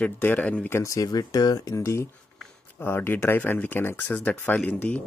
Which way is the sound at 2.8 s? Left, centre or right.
Left.